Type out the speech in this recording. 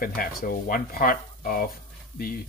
and half. So one part of the